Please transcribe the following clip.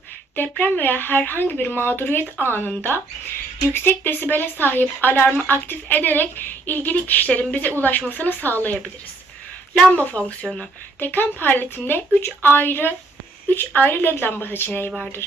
Deprem veya herhangi bir mağduriyet anında yüksek desibele sahip alarmı aktif ederek ilgili kişilerin bize ulaşmasını sağlayabiliriz. Lamba fonksiyonu. Dekamp aletinde 3 ayrı LED lamba seçeneği vardır.